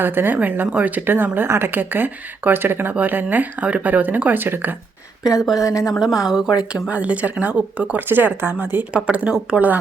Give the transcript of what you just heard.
പാകത്തിന് വെള്ളം ഒഴിച്ചിട്ട് നമ്മൾ അടയ്ക്കൊക്കെ കുഴച്ചെടുക്കണ പോലെ തന്നെ ആ ഒരു പരുവത്തിന് കുഴച്ചെടുക്കുക. പിന്നെ അതുപോലെ തന്നെ നമ്മൾ മാവ് കുഴയ്ക്കുമ്പോൾ അതിൽ ചേർക്കണ ഉപ്പ് കുറച്ച് ചേർത്താൽ മതി. പപ്പടത്തിന് ഉപ്പുള്ളതാണ്.